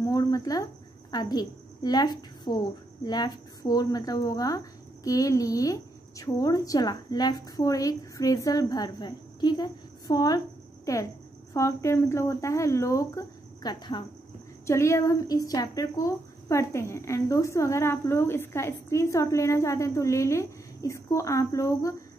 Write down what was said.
मोर मतलब अधिक। Left four मतलब होगा के लिए छोड़ चला। लेफ्ट फोर एक फ्रेजल वर्ब है, ठीक है। Folk tale, folk tale मतलब होता है लोक कथा। चलिए अब हम इस चैप्टर को पढ़ते हैं। एंड दोस्तों अगर आप लोग इसका स्क्रीनशॉट लेना चाहते हैं तो ले लें, इसको आप लोग।